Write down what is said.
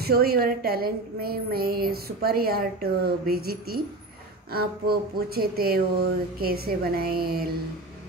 Show your talent में मैं सुपारी आर्ट भेजी थी, आप पूछे थे वो कैसे बनाए।